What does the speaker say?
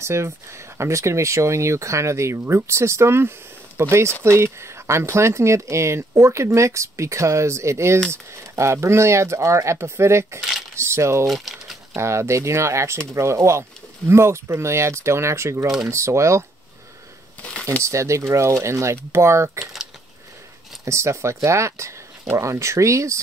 I'm just going to be showing you kind of the root system, but basically I'm planting it in orchid mix because it is, bromeliads are epiphytic, so they do not actually grow, well, most bromeliads don't actually grow in soil. Instead, they grow in like bark and stuff like that, or on trees.